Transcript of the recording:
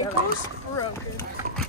Ankle's broken.